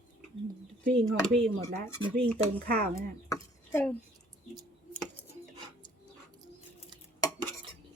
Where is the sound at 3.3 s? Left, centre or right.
Centre.